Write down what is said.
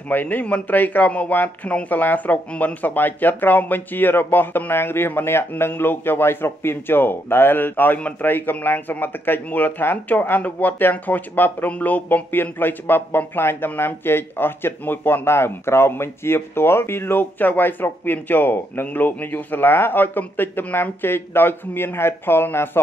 ថ្មីនេះមន្ត្រីក្រោមឱវាទក្នុងសាលាស្រុកមិនសប្បាយចិត្តក្រោមបញ្ជារបស់តំណាងរាស្ត្រម្នាក់និងលោកចៅហ្វាយស្រុកពាមជរ ដែលឲ្យមន្ត្រីកម្លាំងសមត្ថកិច្ចមូលដ្ឋានចុះអនុវត្តទាំងខុសច្បាប់ រំលោភបំពានផ្លូវច្បាប់ បំផ្លាញដំណាំចេកអស់ជិត1000ដើម ក្រោមបញ្ជាផ្ទាល់ពីលោកចៅហ្វាយស្រុកពាមជរនិងលោកនាយកសាលាឲ្យកំទេចដំណាំចេកដោយគ្មានហេតុផលណាសោះ។